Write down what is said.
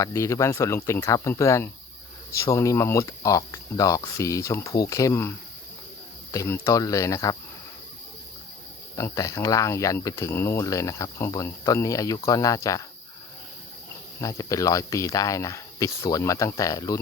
วัสดีที่บ้านสวนลุงติ่งครับเพื่อนๆ ช่วงนี้มะมุดออกดอกสีชมพูเข้ม เต็มต้นเลยนะครับ ตั้งแต่ข้างล่างยันไปถึงนู่นเลยนะครับ ข้างบนต้นนี้อายุก็น่าจะเป็น100 ปีได้นะ ติดสวนมาตั้งแต่รุ่น